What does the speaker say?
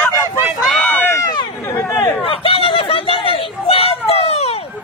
¡Por favor! ¡Están defendiendo delincuentes!